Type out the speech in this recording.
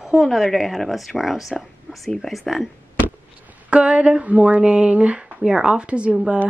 Whole nother day ahead of us tomorrow, so I'll see you guys then. Good morning. We are off to Zumba.